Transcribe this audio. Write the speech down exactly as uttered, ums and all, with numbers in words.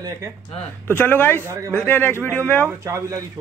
तो चलो गाइस, मिलते हैं नेक्स्ट वीडियो में। अब। चाबी लगी।